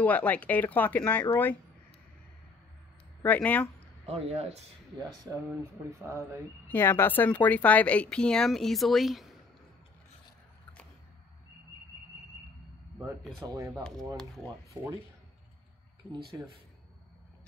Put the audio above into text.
What, like 8 o'clock at night, Roy? Right now? Oh yeah, it's 7:45, 8. Yeah, about 7:45, 8 p.m. easily. But it's only about 1, what, 40? Can you see if...